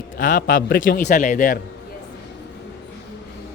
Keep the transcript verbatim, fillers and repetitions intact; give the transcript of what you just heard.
Ah, fabric yung isa leather. Yes.